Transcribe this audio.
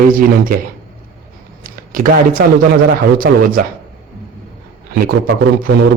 विनंती आहे की गाडी चालवताना जरा हळू चालवत जा आणि कृपा करून फोनवर.